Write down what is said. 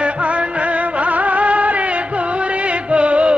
अनवार गुर।